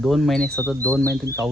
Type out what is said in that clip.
2 महिने, सतत 2 महिने तुम्ही खाऊ.